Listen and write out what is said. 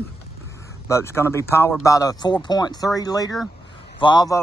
Boat's going to be powered by the 4.3 liter Volvo